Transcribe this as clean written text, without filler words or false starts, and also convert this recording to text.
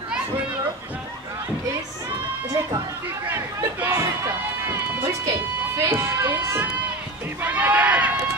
River is řeka. Řeka. Počkej, fish is.